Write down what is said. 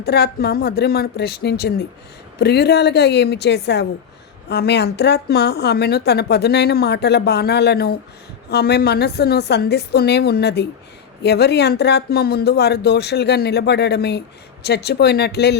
అంతరాత్మ మధురిమను ప్రశ్నించింది, ప్రియురాలుగా ఏమి చేశావు? ఆమె అంతరాత్మ ఆమెను తన పదునైన మాటల బాణాలను ఆమె మనస్సును సంధిస్తూనే ఉన్నది. ఎవరి అంతరాత్మ ముందు వారు దోషులుగా నిలబడడమే చచ్చిపోయినట్లే.